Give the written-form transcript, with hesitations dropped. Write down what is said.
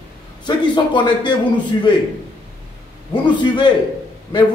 Ceux qui sont connectés, vous nous suivez. Vous nous suivez, mais vous